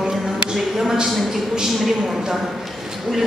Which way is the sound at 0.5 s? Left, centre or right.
Centre.